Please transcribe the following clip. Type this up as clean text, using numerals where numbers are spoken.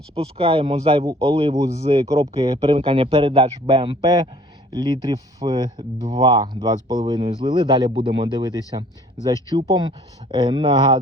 Спускаємо зайву оливу з коробки перемикання передач БМП. Літрів 2, 2,5 злили. Далі будемо дивитися за щупом. Нагадую,